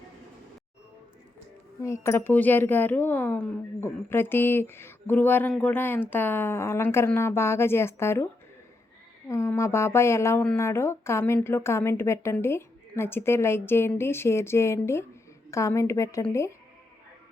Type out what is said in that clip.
ఇక్కడ పూజారి గారు ప్రతి గురువారం కూడా ఎంత అలంకరణ బాగా చేస్తారు. మా బాబాయ్ ఎలా ఉన్నాడో కామెంట్లో కామెంట్ పెట్టండి. నచ్చితే లైక్ చేయండి, షేర్ చేయండి, కామెంట్ పెట్టండి.